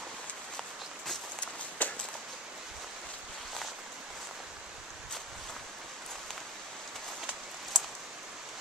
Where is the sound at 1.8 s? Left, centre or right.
Left.